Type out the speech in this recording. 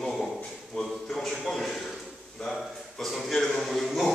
Ногу. Вот, ты вообще помнишь ее? Да? Посмотрели на мою ногу.